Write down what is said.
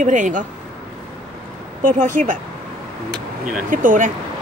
ประเทศหยังก่อ เปิดผ่อคลิปอะ นี่นะ คลิปโตนะ